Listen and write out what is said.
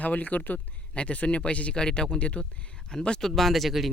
हवाली करतो, नाही तर शून्य पैशाची काडी टाकून देतो आणि बसतो बांधाच्या कडीने.